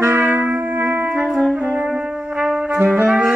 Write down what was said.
(no speech)